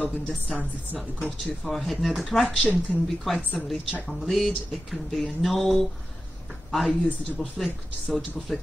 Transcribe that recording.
Understands it's not to go too far ahead. Now the correction can be quite simply check on the lead, it can be a no. I use the double flick, so double flick.